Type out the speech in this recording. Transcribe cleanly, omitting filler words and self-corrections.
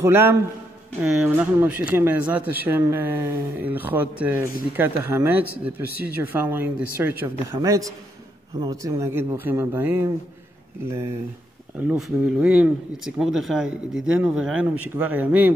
לכולם, אנחנו ממשיכים בעזרת השם הלכות בדיקת החמץ, the procedure following the search of the חמץ. אנחנו רוצים להגיד ברוכים הבאים לאלוף במילואים, איציק מרדכי, ידידנו ורענו משכבר הימים.